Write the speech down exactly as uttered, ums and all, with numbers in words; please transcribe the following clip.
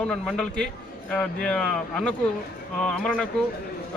And మండల్కి, అన్నకు, అమరన్నకు.